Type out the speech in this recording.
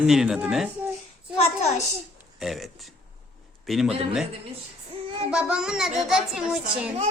Annenin adı ne? Fatoş. Evet. Benim adım ne? Babamın adı da Timuçin.